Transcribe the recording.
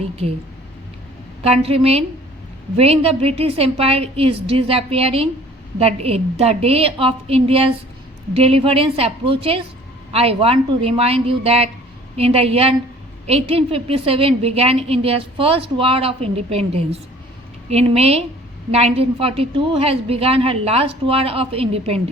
Countrymen, when the British Empire is disappearing, the day of India's deliverance approaches. I want to remind you that in the year 1857 began India's first war of independence. In May 1942 has begun her last war of independence.